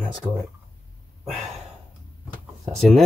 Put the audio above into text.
That's got it. That's in there.